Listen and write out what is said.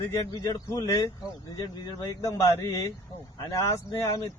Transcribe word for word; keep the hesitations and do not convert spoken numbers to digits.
Result visit फुल आहे. हो. Result visit एकदम भारी आहे. हो. आणि आज नाही आम्ही.